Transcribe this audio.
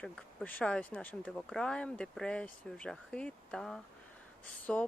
Пишаюсь нашим дивокраєм, депресію, жахи та.